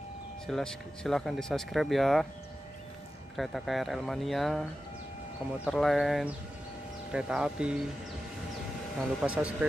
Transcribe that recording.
Silahkan di subscribe ya. Kereta KRL Mania, Commuter Line, kereta api. Jangan lupa subscribe.